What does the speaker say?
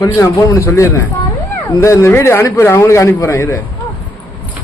சொல்லி நான் ஃபோன் பண்ணி சொல்லிடுறேன். இந்த வீடியோ அனுப்பிடுறேன், அவங்களுக்கு அனுப்பிடுறேன், இரு.